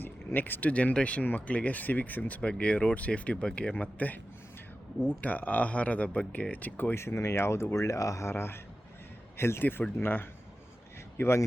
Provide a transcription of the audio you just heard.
Next generation ಮಕ್ಕಳಿಗೆ Civic sense ಬಗ್ಗೆ, road safety ಬಗ್ಗೆ ಮತ್ತು ಊಟ ಆಹಾರದ ಬಗ್ಗೆ ಚಿಕ್ಕ ವಯಸ್ಸಿಂದಲೇ ಯಾವುದು ಒಳ್ಳೆಯ ಆಹಾರ, ಹೆಲ್ತಿ ಫುಡ್ನ ಇವಾಗ.